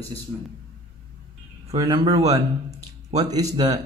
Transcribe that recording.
Assessment. For number 1, what is the